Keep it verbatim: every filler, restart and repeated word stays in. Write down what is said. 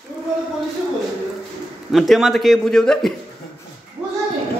त्योमा त केही बुझ्यौ त? बुझ्यो नि।